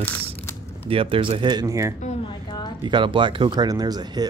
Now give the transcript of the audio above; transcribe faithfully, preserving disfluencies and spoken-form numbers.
Yep, there's a hit in here. Oh my god. You got a black code card and there's a hit.